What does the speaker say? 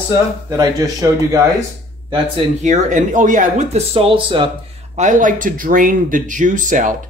Salsa that I just showed you guys, that's in here. And oh yeah, with the salsa, I like to drain the juice out.